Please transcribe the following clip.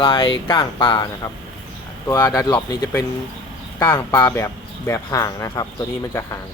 ลายก้างปลานะครับ ตัวดันลอปนี่จะเป็นก้างปลาแบบห่างนะครับ ตัวนี้มันจะห่าง